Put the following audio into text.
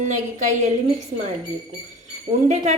ಚೆನ್ನಾಗಿ ಕೈಯಲ್ಲಿ ಮಿಕ್ಸ್ ಮಾಡಬೇಕು. ಉಂಡೆ.